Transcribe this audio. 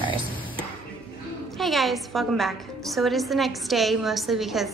Hey guys, welcome back. So it is the next day, mostly because